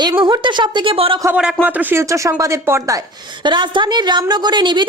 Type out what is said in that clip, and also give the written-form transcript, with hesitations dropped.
এই মুহূর্তে সব থেকে বড় খবর একমাত্র শিলচর সংবাদের পর্দায়। রাজধানীর রামনগরে নিবেদিতা।